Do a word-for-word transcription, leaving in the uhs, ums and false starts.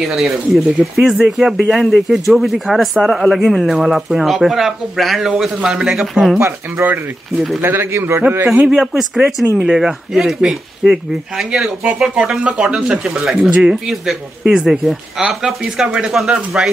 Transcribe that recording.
ये देखिए पीस देखिए, आप डिजाइन देखिए, जो भी दिखा रहा है सारा अलग ही मिलने वाला आपको यहाँ पे। प्रॉपर आपको ब्रांड लोगों के साथ माल मिलेगा, प्रॉपर एम्ब्रॉयडरी, ये देखिए लेदर की एम्ब्रॉयडरी, कहीं भी आपको स्क्रैच नहीं मिलेगा। ये देखिए एक भी। प्रॉपर कॉटन में कॉटन स्ट्रेचेबल जी। पीस देखो, पीस देखिए आपका पीस का वेट देखो अंदर।